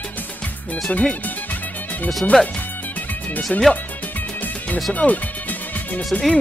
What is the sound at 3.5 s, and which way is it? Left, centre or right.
Speech, centre.